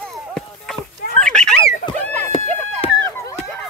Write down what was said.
Oh no! Give it back! Give it back!